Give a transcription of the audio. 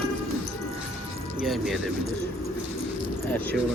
Gelmeyebilir. Her şey olabilir.